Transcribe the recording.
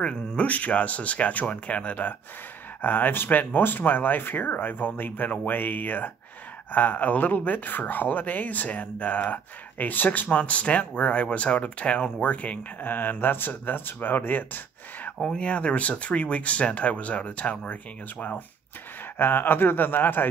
In Moosejaw, Saskatchewan, Canada. I've spent most of my life here. I've only been away a little bit for holidays and a 6-month stint where I was out of town working, and that's about it. Oh yeah, there was a 3-week stint I was out of town working as well. Other than that, I